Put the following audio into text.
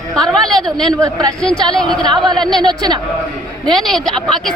పర్వాలేదు, నేను ప్రశ్నించాలి, ఇక్కడికి రావాలని నేను వచ్చిన. నేను పాకిస్తాన్.